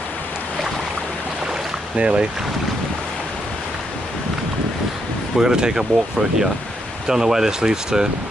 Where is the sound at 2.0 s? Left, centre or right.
Right.